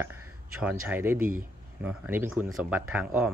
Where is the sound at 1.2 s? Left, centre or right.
Right.